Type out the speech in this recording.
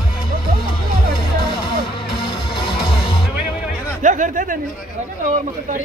ते करते त्यांनी.